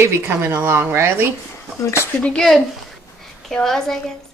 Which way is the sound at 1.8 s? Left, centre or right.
Left.